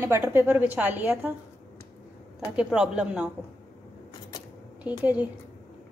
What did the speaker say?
मैंने butter paper बिछा लिया था ताकि प्रॉब्लम ना हो। ठीक है जी।